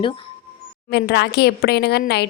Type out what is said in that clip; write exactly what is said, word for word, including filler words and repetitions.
మేము రాఖీ ఎప్పుడైనా కానీ నైట్.